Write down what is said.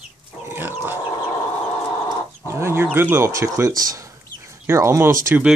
Yeah. Yeah, you're good little chicklets. You're almost too big.